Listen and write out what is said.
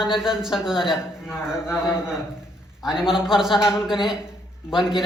संत झाल्यात आणि मला फरसाण आणून कने बंद केलं.